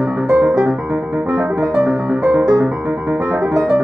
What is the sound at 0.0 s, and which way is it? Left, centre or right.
Music, right.